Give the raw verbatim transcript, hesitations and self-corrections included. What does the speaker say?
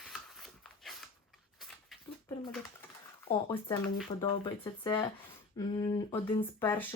Тут перемальовка. О, ось це мені подобається. Це м, один з перших.